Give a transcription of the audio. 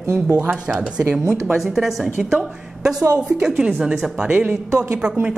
emborrachada, seria muito mais interessante. Então, pessoal, fiquei utilizando esse aparelho e tô aqui para comentar.